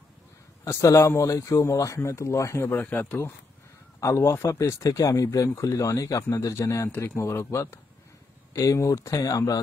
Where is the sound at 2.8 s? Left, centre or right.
Left.